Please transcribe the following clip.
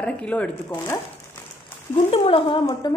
அரை கிலோ எடுத்துக்கோங்க. குண்டு மிளகா மட்டுமே.